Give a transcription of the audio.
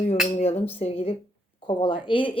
Yorumlayalım sevgili kovalar.